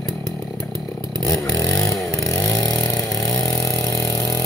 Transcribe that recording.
(no speech)